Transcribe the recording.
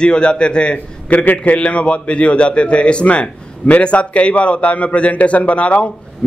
हो जाते थे, क्रिकेट खेलने में बहुत बिजी हो जाते थे। इसमें मेरे साथ कई बार होता है, मैं प्रेजेंटेशन बना रहा हूँ,